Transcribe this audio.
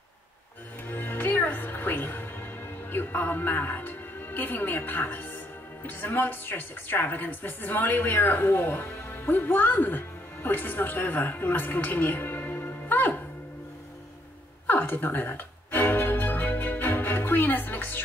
Dearest Queen, you are mad, giving me a palace. It is a monstrous extravagance, Mrs. Morley. We are at war. We won! Oh, it is not over. We must continue. Oh. Oh, I did not know that. The Queen is an extraordinary.